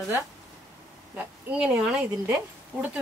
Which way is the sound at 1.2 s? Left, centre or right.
Centre.